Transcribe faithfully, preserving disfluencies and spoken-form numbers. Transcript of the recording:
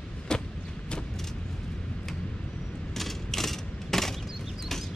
(no speech)